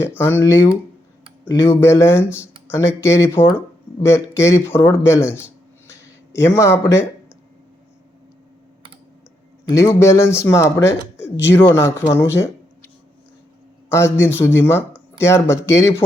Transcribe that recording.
અનલીવ, leave balance અને carry forward balance. એમાં આપણે લીવ બેલેન્સમાં આપણે 0 નાખવાનું છે આજ દિન સુધીમાં. ત્યારબાદ કેરી.